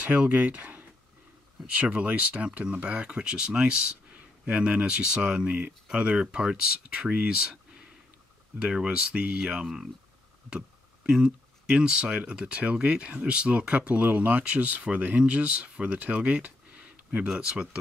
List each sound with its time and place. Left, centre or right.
0.0 s speech: right
11.1 s speech: centre